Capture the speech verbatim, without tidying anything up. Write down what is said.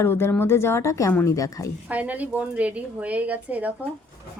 রোদের মধ্যে যাওয়াটা কেমনই দেখাই। ফাইনালি বোন রেডি হয়ে গেছে, দেখো।